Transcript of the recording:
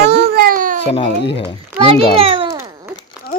चना ये है मूंग दाल।